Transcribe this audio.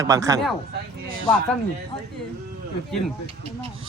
บางครั้ง แนว วาดซ้ำนี่ กิน